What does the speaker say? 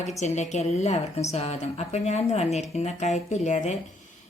കിച്ചണിലേക്ക് എല്ലാവർക്കും സ്വാഗതം. അപ്പോൾ ഞാൻ വന്നിരിക്കുന്ന കയ്പില്ലാതെ